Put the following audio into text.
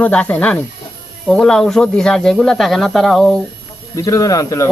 আছে না নি, ওগুলা ঔষধ দিছে, আর যেগুলা থাকে না তারা ও ভিতরে ধরে আনতে লাগবে।